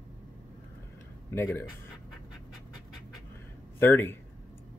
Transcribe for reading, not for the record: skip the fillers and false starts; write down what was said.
Negative. 30.